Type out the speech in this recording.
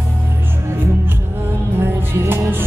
也许用伤害结束。